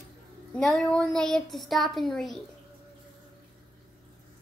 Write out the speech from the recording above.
Another one that you have to stop and read.